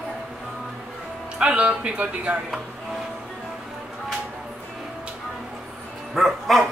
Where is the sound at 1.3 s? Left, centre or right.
Right.